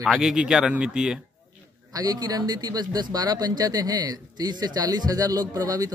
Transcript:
आगे की क्या रणनीति है? आगे की रणनीति बस 10-12 पंचायतें हैं, 30 से 40 हजार लोग प्रभावित।